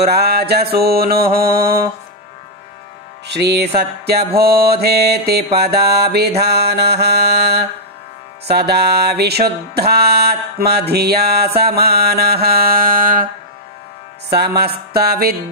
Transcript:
राजसूनुः। श्रीसत्यबोधेति पदाभिधानः सदा विशुद्धात्मधिया समानः। समस्तविद्।